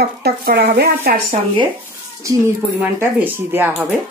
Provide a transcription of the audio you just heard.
টকটক করা হবে, আর তার সঙ্গে চিনির পরিমাণটা বেশি দেওয়া হবে।